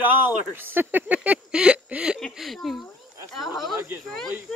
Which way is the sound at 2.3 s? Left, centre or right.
Centre.